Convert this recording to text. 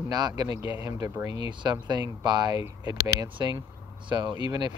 Not going to get him to bring you something by advancing. So even if